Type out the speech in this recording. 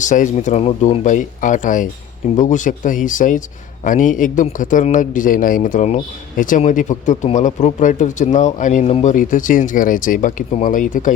Size मित्रांनो 2 bye 8 आहे. तुम्ही बघू शकता ही साईज आणि एकदम खतरनाक डिझाईन आहे मित्रांनो. ह्याच्यामध्ये फक्त तुम्हाला प्रोप्रायटरचे नाव आणि नंबर इथं चेंज करायचं आहे, बाकी तुम्हाला इथं काही.